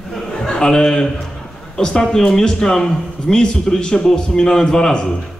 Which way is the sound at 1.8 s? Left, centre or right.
Centre.